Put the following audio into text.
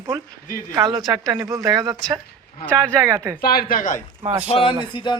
Nipple, কালো চারটা nipple দেখা যাচ্ছে চার জায়গাতে। চার জায়গায়। মাশাআল্লাহ। সরানি সিটা।